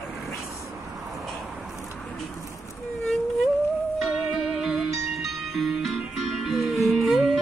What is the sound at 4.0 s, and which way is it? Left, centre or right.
Music, centre.